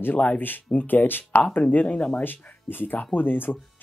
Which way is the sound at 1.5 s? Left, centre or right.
Left.